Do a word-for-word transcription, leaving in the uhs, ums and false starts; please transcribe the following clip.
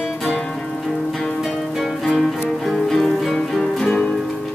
(no speech)